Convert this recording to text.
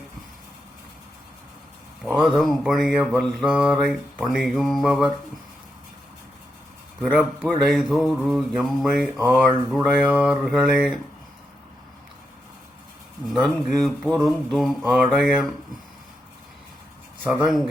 பாதம் பணிய வல்லாரை பணியும் அவர் பிறப்பிடைதோறு எம்மை ஆளுடையார்களே. நன்கு பொருந்தும் ஆடையன் சதங்க.